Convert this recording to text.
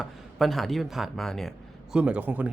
ปัญหาที่มันผ่านมาเนี่ย คุณเหมือนกับคนคนหนึ่ง